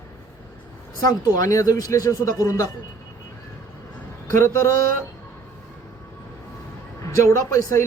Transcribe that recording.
सांगतो आणि याचं विश्लेषण सुद्धा करून दाखवतो. खरं तर जेवढा पैसा.